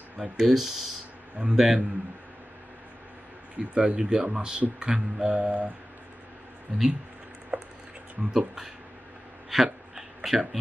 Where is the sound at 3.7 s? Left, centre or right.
Right.